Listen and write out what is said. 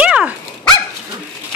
Yeah.